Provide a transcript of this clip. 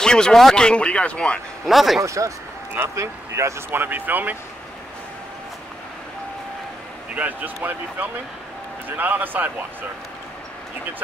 He was walking. What do you guys want? Nothing. Nothing? You guys just want to be filming? You guys just want to be filming? Because you're not on a sidewalk, sir. You can